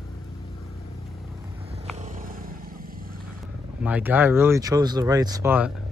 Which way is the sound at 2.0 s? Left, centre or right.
Right.